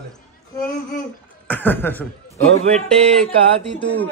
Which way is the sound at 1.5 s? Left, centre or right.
Centre.